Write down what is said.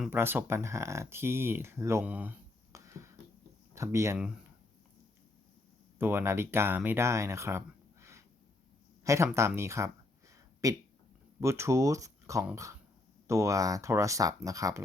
ประสบปัญหาที่ลง ทะเบียน ตัวนาฬิกาไม่ได้นะครับ ให้ทำตามนี้ครับ ปิด บลูทูธของ ตัวโทรศัพท์นะครับ